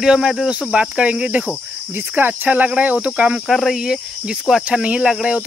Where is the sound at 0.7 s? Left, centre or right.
Right.